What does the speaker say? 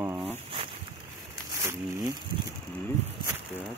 2, 3, 4, 5.